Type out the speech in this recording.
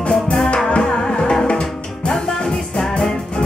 Comprar. Bam bam.